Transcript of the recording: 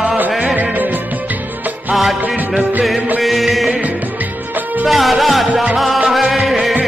है, आज नशे में सारा जहां है।